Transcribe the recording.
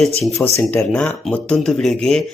Info ಸೆಂಟರ್ನ ಮತ್ತೊಂದು ವಿಡಿಯೋಗೆ.